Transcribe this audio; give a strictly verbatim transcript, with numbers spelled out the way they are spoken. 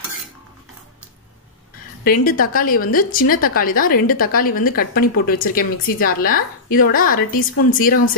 ரெண்டு தக்காளியை வந்து சின்ன தக்காளி தான், ரெண்டு தக்காளி வந்து கட் பண்ணி போட்டு வச்சுருக்கேன் மிக்சி ஜாரில். இதோட அரை டீஸ்பூன் சீரகம்.